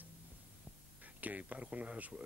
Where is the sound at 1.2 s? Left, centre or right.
Right.